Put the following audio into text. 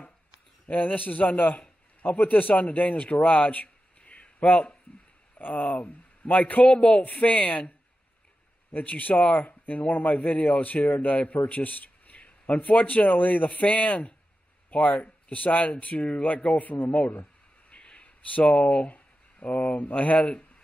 And this is on the, I'll put this on the Dana's Garage. Well, my Kobalt fan that you saw in one of my videos here that I purchased, unfortunately, the fan part decided to let go from the motor. So I had it.